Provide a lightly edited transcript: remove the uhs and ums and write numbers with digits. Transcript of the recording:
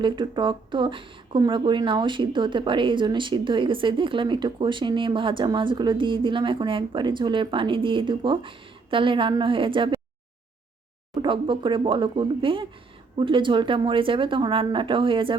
একটু টক তো কুমড়া বড়ি নাও সিদ্ধ হতে পারে, এই জন্য সিদ্ধ হয়ে গেছে। দেখলাম একটু কষে নিয়ে ভাজা মাছগুলো দিয়ে দিলাম। এখন একবারে ঝোলের পানি দিয়ে দেবো, তাহলে রান্না হয়ে যাবে। টকবক করে বলক উঠবে, উঠলে ঝোলটা মরে যাবে, তখন রান্নাটা হয়ে যাবে।